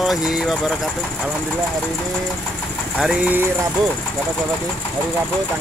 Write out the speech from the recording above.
Warahmatullahi wabarakatuh. Alhamdulillah hari ini hari Rabu, sahabat-sahabat, hari Rabu.